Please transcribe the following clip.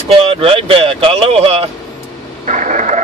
Squad right back. Aloha.